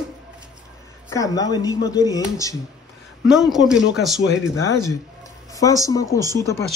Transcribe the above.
Canal Enigma do Oriente. Não combinou com a sua realidade? Faça uma consulta particular.